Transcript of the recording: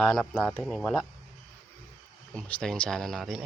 Hanap natin eh, wala. Kumustahin sana natin.